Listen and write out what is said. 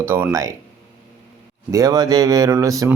ఉన్నాయి. దేవదేవేరులు.